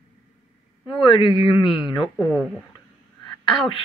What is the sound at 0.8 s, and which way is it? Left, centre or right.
A woman's voice, left.